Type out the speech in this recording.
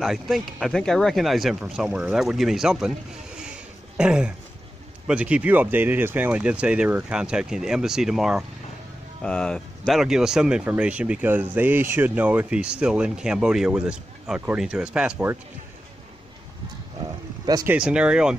I think I recognize him from somewhere. That would give me something. But to keep you updated, his family did say they were contacting the embassy tomorrow. That'll give us some information because they should know if he's still in Cambodia with us, according to his passport. Best case scenario, I'm